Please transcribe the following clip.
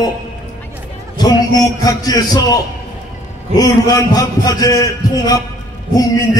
전국 각지에서 거룩한 방파제 통합 국민대.